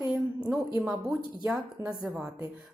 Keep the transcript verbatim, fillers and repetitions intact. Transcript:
Ну і, мабуть, як називати.